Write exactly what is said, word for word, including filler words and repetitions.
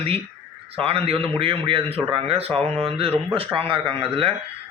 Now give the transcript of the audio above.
So Anandhi வந்து முடியவே முடியாதுன்னு சொல்கிறாங்க. ஸோ அவங்க வந்து ரொம்ப ஸ்ட்ராங்காக இருக்காங்க அதில்.